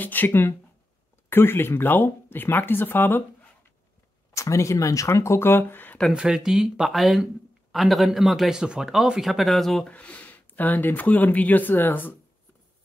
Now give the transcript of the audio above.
Schicken kirchlichen Blau. Ich mag diese Farbe. Wenn ich in meinen Schrank gucke, dann fällt die bei allen anderen immer gleich sofort auf. Ich habe ja da so in den früheren Videos